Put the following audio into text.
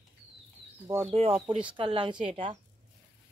বড্ডই অপরিষ্কার লাগছে এটা।